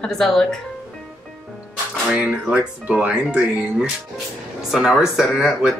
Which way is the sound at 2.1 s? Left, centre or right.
Centre.